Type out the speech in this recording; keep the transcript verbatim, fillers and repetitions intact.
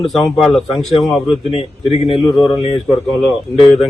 సమపాళ్ల సంక్షేమం, అభివృద్ధిని తిరిగి నెల్లూరు రూరల్ నియోజకవర్గంలో ఉండే విధంగా.